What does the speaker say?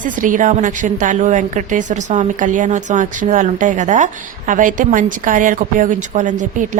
శ్రీరామ అక్షింతాలు, వెంకటేశ్వర స్వామి కళ్యాణోత్సవం అక్షింతాలు ఉంటాయి కదా, అవైతే మంచి కార్యాలకు ఉపయోగించుకోవాలని చెప్పి ఇట్లా.